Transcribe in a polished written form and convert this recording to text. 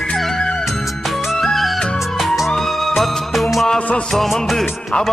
10 மாசம் சுமந்து அவ.